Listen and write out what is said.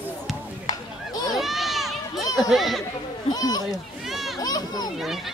Oh, yeah. It's over there.